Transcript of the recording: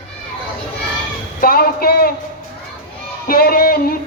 কাউকে কেড়ে নিতে।